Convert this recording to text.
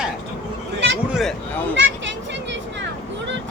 గూడూరే. అవును. జంక్షన్ చూసిన గూడూరు.